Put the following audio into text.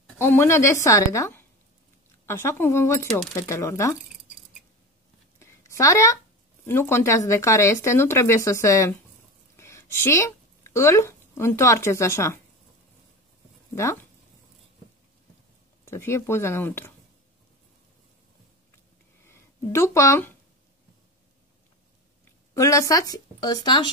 O mână de sare, da? Așa cum vă învăț eu, fetelor, da? Sarea nu contează de care este, nu trebuie să se... Și îl întoarceți așa. Da? Să fie pus înăuntru. După, îl lăsați ăsta așa.